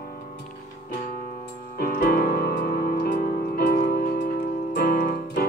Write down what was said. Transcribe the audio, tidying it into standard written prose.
(no speech)